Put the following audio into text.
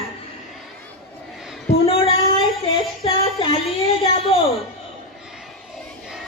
পুনরায় চেষ্টা চালিয়ে যাব।